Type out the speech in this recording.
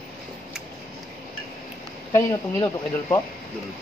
Kanino itong niluto kay Dolpo?